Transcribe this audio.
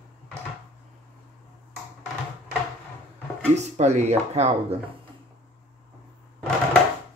Espalhei a calda.